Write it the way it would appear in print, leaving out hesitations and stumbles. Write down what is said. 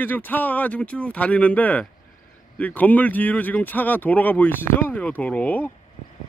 지금 차가 지금 쭉 다니는데 이 건물 뒤로 지금 차가 도로가 보이시죠? 이 도로.